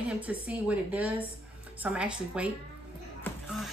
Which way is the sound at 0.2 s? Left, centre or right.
Centre.